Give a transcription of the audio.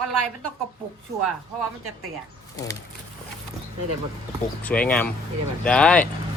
ออนไลน์มันต้องกระปุกชัวร์เพราะว่ามันจะแตก นี่เดี๋ยวมัน กระปุกสวยงาม นี่เดี๋ยวมัน ได้